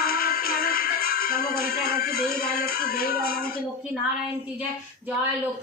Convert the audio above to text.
নমো লক্ষ্মী নমস্তে নমো গণেশায় লক্ষ্মী দেবায় লক্ষ্মী দেবায় নমস্তে লক্ষ্মী নারায়ণ কি জয়, জয় লক্ষ্মী।